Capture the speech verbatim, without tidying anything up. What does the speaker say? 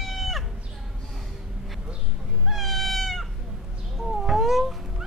Oh.